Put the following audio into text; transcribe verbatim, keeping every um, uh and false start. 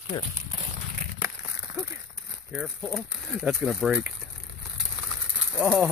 Here. Go get it. Careful. That's gonna break. Oh.